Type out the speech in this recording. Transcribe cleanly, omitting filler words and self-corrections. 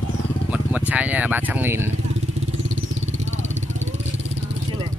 Một chai này là 300.000.